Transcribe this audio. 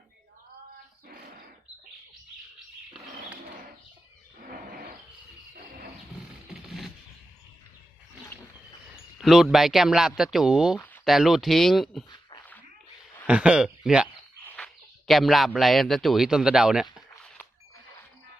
รูดใบแก้มลาบตะจู แต่รูดทิ้ง เนี่ย แก้มลาบอะไรตะจูที่ต้นสะเดาเนี่ย